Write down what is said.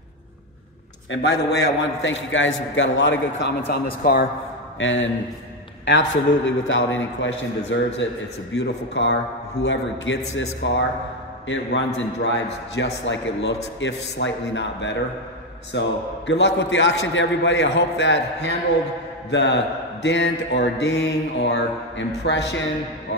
And by the way, I want to thank you guys. We've got a lot of good comments on this car, and absolutely without any question deserves it. It's a beautiful car. Whoever gets this car, it runs and drives just like it looks, if slightly not better. So good luck with the auction to everybody. I hope that handled the dent or ding or impression.